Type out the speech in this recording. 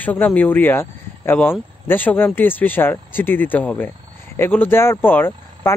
100 গ্রাম urea এবং 150 গ্রাম TSP সার ছিটিয়ে দিতে হবে। এগুলো দেওয়ার পর।